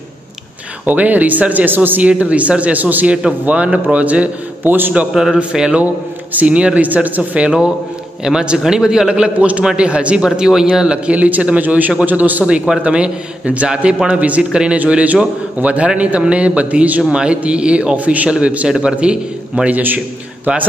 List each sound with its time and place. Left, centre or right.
0.8 s speech: right
5.1 s a man's voice: centre; by 7.4 s right
7.4 s a man's voice: centre
12.4 s a man's voice: centre